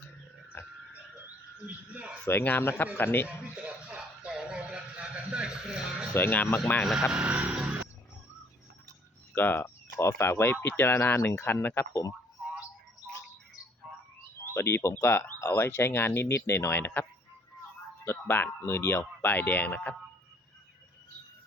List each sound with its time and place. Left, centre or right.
0.5 s frog: left
1.5 s frog: centre
2.2 s speech: left
3.2 s music: centre
6.1 s speech: left
7.1 s speech: centre
9.3 s speech: left
9.6 s speech: left
13.9 s a sound: centre
14.4 s speech: left; by 20.0 s centre